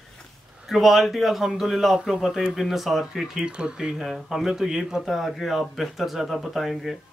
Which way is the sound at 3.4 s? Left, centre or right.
Centre.